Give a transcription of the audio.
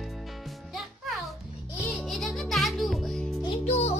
দেখাও, এটা দাদু কিন্তু।